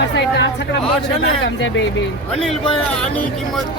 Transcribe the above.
Side આ છકડા બહુ બધા ગામ જાય બે બે. અનિલભાઈ, આની કિંમત.